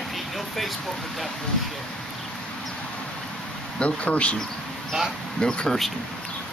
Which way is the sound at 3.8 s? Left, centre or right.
Left.